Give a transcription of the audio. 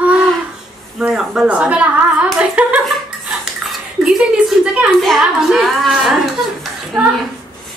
सबैलाई हा हा गीतै निस्किन्छ क्या आन्टी, हा भन्ने।